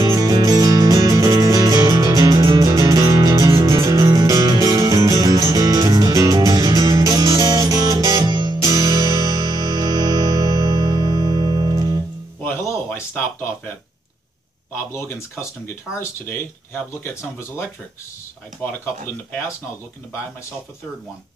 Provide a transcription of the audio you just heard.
Well, hello. I stopped off at Bob Logan's Custom Guitars today to have a look at some of his electrics. I bought a couple in the past and I was looking to buy myself a third one.